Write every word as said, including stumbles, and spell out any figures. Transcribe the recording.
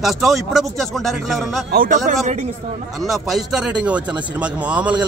కష్టం. ఇప్పుడే బుక్ చేసుకోండి డైరెక్టర్ ఎవరన్నా. Out of five rating ఇస్తావా? అన్న five star rating వచ్చన్న సినిమాకి మామూలుగా.